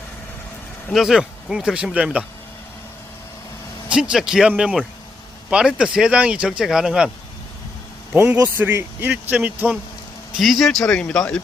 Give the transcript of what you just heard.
안녕하세요, 국민트럭 신부장입니다. 진짜 귀한 매물, 팔레트 3장이 적재 가능한 봉고3 1.2톤 디젤 차량입니다.